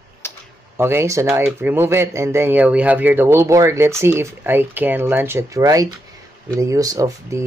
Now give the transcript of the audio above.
Okay, so now I've removed it, and then yeah, we have here the Wolborg. Let's see if I can launch it right with the use of the